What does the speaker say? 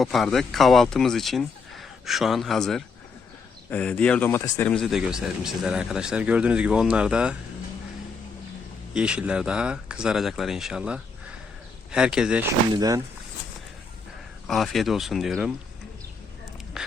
Kopardık. Kahvaltımız için şu an hazır. Diğer domateslerimizi de göstereyim sizlere arkadaşlar. Gördüğünüz gibi onlar da yeşiller, daha kızaracaklar inşallah. Herkese şimdiden afiyet olsun diyorum.